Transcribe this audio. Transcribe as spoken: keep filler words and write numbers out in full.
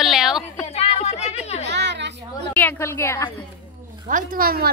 ले आओ। खुल गया, खुल गया।